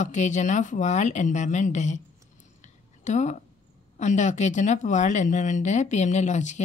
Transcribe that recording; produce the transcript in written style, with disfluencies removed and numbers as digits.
Occasion of World Environment Day. तो on the occasion of World Environment Day PM ने launch किया।